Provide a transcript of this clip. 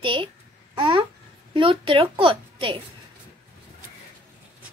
En l'autre côté.